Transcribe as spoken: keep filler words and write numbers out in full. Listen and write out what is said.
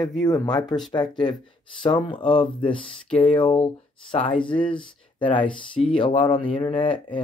Of view and my perspective, some of the scale sizes that I see a lot on the internet.